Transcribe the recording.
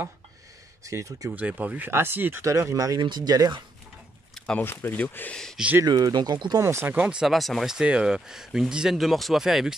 Parce qu'il y a des trucs que vous avez pas vu. Ah si, et tout à l'heure, il m'est arrivé une petite galère. Avant que je coupe la vidéo. Donc en coupant mon 50, ça va, ça me restait une dizaine de morceaux à faire. Et vu que